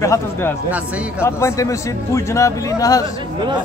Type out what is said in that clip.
300 دِ حظ۔ نہ، صحیح کَتھ۔ پَتہٕ وَنہِ تٔمِس ییٚتہِ پُج جناب عالی، نہ حظ۔